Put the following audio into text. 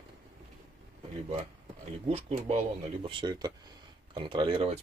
Либо лягушку с баллона, либо все это контролировать.